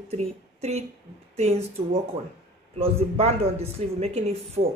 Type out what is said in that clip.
Three things to work on, plus the band on the sleeve, making it 4.